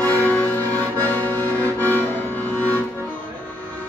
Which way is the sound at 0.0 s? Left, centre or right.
Left.